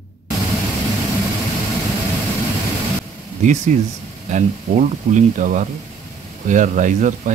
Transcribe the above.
This is an old cooling tower where riser pipe.